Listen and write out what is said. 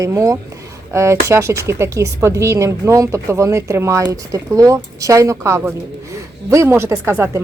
Клеймо. Чашечки такі з подвійним дном, тобто вони тримають тепло, чайно-кавові. Ви можете сказати.